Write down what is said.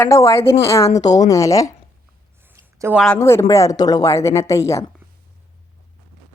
കണ്ട വഴുതിന ആന്ന് തോന്നുകയല്ലേ, വളർന്നു വരുമ്പോഴേ അറിയത്തുള്ളൂ വഴുതിന തയ്യാന്ന്.